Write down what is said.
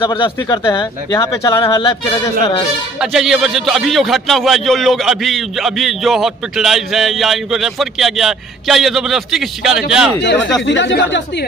जबरदस्ती करते हैं, यहाँ पे चलाना है, लैब के रजिस्टर है। अच्छा, ये वजह तो अभी जो घटना हुआ है, जो लोग अभी अभी जो हॉस्पिटलाइज हैं या इनको रेफर किया गया है, क्या ये जबरदस्ती के शिकार है क्या? जबरदस्ती।